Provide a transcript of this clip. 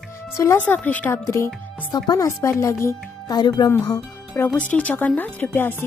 1600 ଖ୍ରୀଷ୍ଟାବ୍ଦରେ ସପନ ଆସବାର ଲାଗି ଦାରୁ ବ୍ରହ୍ମ ପ୍ରଭୁ ଶ୍ରୀ ଜଗନ୍ନାଥ ରୂପେ ଆସି।